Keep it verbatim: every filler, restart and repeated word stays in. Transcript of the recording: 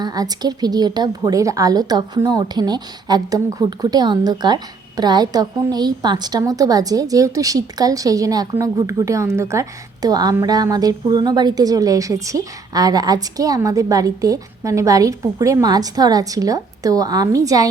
আজকের ভিডিওটা ভোরের আলো তখনও ওঠেনি, একদম ঘুটঘুটে অন্ধকার। প্রায় তখন এই পাঁচটা মতো বাজে, যেহেতু শীতকাল সেই জন্য এখনও ঘুটঘুটে অন্ধকার। তো আমরা আমাদের পুরনো বাড়িতে চলে এসেছি। আর আজকে আমাদের বাড়িতে মানে বাড়ির পুকুরে মাছ ধরা ছিল, তো আমি যাই।